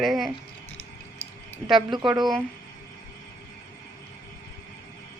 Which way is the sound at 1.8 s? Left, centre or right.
Centre.